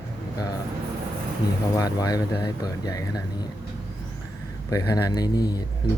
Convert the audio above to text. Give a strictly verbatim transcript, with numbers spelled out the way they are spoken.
ก็ นี่เขาวาดไว้ว่าจะให้เปิดใหญ่ขนาดนี้ เปิดขนาดนี้นี่